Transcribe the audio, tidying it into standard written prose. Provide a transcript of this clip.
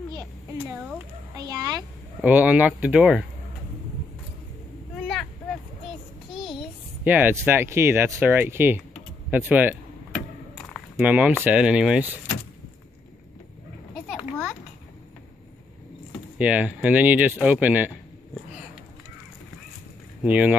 Yeah, no. Yeah. Well, unlock the door. Not with these keys. Yeah, it's that key. That's the right key. That's what my mom said anyways. Does it work? Yeah, and then you just open it. And you unlock.